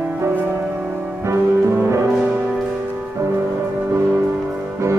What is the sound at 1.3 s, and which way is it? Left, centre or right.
Music, right.